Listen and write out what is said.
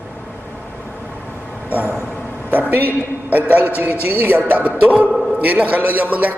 Tapi antara ciri-ciri yang tak betul ialah kalau yang mengaku.